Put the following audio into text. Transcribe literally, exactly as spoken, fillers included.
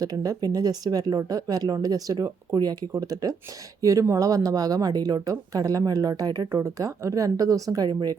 കൊടുത്തിട്ടുണ്ട്. പിന്നെ just വിരലോട്ട് വിരലുകൊണ്ട് just ഒരു കുഴിയാക്കി കൊടുത്തിട്ട് ഈ ഒരു മുള വന്ന ഭാഗം അടിയിലോട്ടും കടല മുകളിലോട്ടായിട്ട് ഇട്ട് കൊടുക്കുക. ഒരു രണ്ട് ദിവസം കഴിയുമ്പോഴേക്കും.